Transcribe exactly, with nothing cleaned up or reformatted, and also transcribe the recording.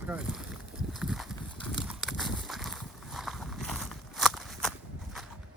Чекай.